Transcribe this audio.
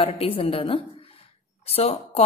ഉണ്ടെന്ന്. സോ.